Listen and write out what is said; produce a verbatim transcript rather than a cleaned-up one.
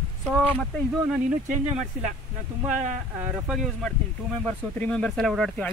So ಮತ್ತು ಇದು ನಾನು ಇನ್ನೂ ಚೇಂಜೇ ಮಾಡಿಸಿಲ್ಲ. ನಾನು ತುಂಬ ರಫಾಗಿ ಯೂಸ್ ಮಾಡ್ತೀನಿ. Two members, three members ಎಲ್ಲ ಓಡಾಡ್ತೀವಿ.